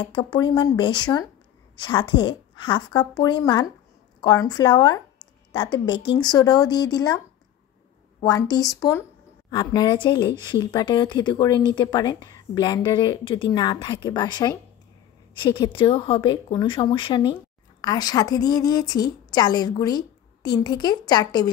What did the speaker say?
1 cup পরিমাণ বেসন, সাথে half cup পরিমাণ কর্নফ্লাওয়ার, তাতে বেকিং সোডাও দিয়ে দিলাম 1 স্পুন। আপনারা চাইলে শিলপাটায়ও থেতো করে নিতে পারেন, ব্লেন্ডারে যদি না থাকে বাসায় সেক্ষেত্রেও হবে, কোনো সমস্যা নেই। আর সাথে দিয়ে দিয়েছি চালের গুঁড়ি 3 থেকে 4 টেবিল।